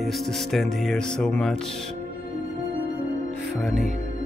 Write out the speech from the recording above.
I used to stand here so much. Funny.